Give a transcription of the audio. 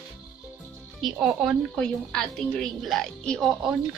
I-on ko yung ating ring light. I-on.